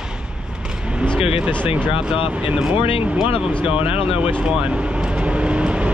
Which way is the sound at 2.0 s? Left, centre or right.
Right.